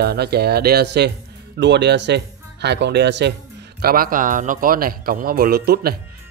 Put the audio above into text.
Nó chạy DAC, đua DAC, hai con DAC. Các bác nó có này, cổng Bluetooth này.